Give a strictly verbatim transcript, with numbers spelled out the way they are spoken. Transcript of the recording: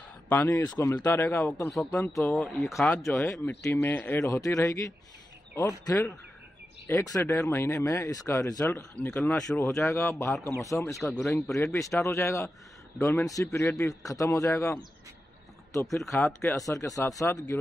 पानी इसको मिलता रहेगा वक्तन फ़वक्तन, तो ये खाद जो है मिट्टी में ऐड होती रहेगी और फिर एक से डेढ़ महीने में इसका रिज़ल्ट निकलना शुरू हो जाएगा। बाहर का मौसम, इसका ग्रोइंग पीरियड भी स्टार्ट हो जाएगा, डोरमेंसी पीरियड भी ख़त्म हो जाएगा। तो फिर खाद के असर के साथ साथ।